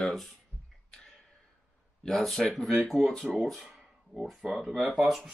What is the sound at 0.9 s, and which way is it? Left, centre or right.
Tick-tock, centre.